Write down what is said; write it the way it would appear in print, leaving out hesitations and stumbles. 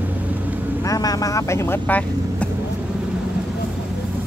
มา มา มา เอาไปให้หมดไป